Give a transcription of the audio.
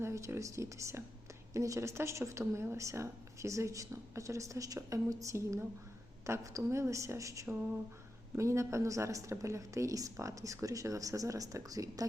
Навіть роздітися. І не через те, що втомилася фізично, а через те, що емоційно так втомилася, що мені, напевно, зараз треба лягти і спати. І, скоріше за все, зараз так.